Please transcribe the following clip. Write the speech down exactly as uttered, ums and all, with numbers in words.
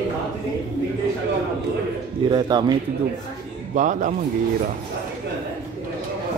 Diretamente do Bar da Mangueira.